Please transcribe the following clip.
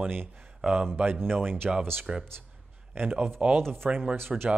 By knowing JavaScript. And of all the frameworks for